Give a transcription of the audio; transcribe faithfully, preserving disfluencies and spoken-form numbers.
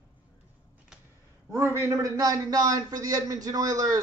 Ruby number to ninety-nine for the Edmonton Oilers.